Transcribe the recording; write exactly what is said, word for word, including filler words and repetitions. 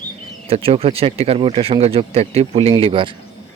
তো চোখ হচ্ছে একটি কার্বোরেটরের সঙ্গে যুক্ত একটি পুলিং লিভার।